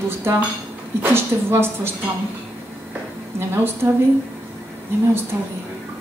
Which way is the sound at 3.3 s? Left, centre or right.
Right.